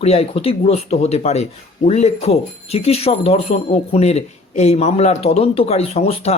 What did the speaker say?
প্রক্রিয়ায় ক্ষতিগ্রস্ত হতে পারে। উল্লেখ্য, চিকিৎসক ধর্ষণ ও খুনের এই মামলার তদন্তকারী সংস্থা।